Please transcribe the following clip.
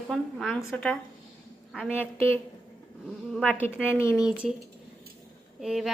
দেখুন, মাংসটা আমি একটি বাটিতে নিয়ে নিয়েছি। এই।